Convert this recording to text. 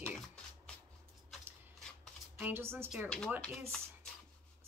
You. Angels and Spirit, what is